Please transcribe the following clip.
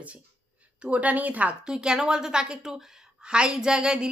তুই ওটা নিয়ে থাক। তুই কেন বলতো তাকে একটু হাই জায়গায় দিলি?